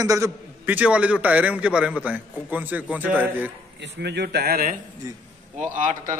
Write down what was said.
अंदर जो पीछे वाले जो टायर हैं उनके बारे में बताएं, कौन से टायर दिए? इसमें जो टायर है जी वो 8 18।